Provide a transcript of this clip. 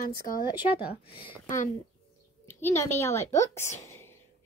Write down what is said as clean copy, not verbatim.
And Scarlet Shudder. You know me, I like books.